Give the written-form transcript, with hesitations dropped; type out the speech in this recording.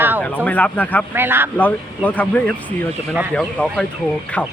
แต่เราไม่รับนะครับ ไม่รับ เราทำเพื่อ FC เราจะไม่รับเดี๋ยวเราค่อยโทรกลับ